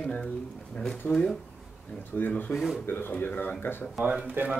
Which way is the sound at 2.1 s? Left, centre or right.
Left.